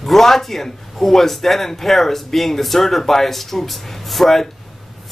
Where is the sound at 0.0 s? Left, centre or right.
Centre.